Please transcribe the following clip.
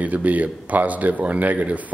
Either be a positive or negative.